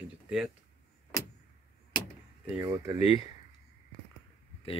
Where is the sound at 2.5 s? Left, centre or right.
Centre.